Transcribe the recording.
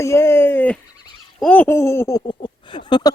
예. 오.